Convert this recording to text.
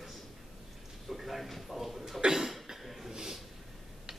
So can I follow up with a couple of things?